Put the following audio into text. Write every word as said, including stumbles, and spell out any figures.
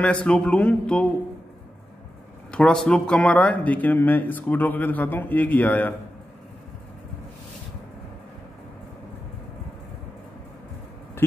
मैं स्लोप लूँ तो थोड़ा स्लोप कम आ रहा है। देखिए मैं इसको भी ड्रॉ करके दिखाता हूँ, एक ही आया।